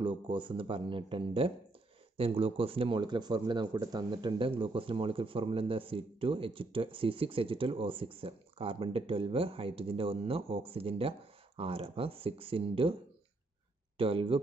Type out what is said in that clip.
Glucose എന്ന് പറഞ്ഞിട്ടുണ്ട്. Then ഗ്ലൂക്കോസിന്റെ molecular formula നമുക്കിവിടെ തന്നിട്ടുണ്ട്. ഗ്ലൂക്കോസിന്റെ മോളിക്കുലർ ഫോർമുല എന്താ? C6H12O6. കാർബണിന്റെ 12, ഹൈഡ്രജന്റെ 1, ഓക്സിജന്റെ 6. അപ്പോൾ 6 × 12.